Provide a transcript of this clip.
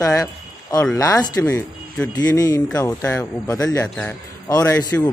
है और लास्ट में जो डीएनए इनका होता है वो बदल जाता है और ऐसे वो।